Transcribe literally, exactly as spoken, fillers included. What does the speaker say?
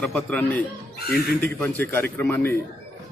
కరపత్రాన్ని ఇంటింటికి పంచే కార్యక్రమాన్ని.